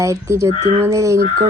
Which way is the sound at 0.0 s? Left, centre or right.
Right.